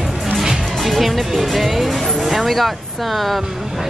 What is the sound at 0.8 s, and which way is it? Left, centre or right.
Speech, centre.